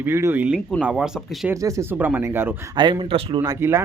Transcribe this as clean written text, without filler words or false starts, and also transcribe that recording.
Video ఈ link నా వాట్సాప్కి షేర్ చేసి, సుబ్రహ్మణ్యం గారు I'm interested, నాకు ఇలా.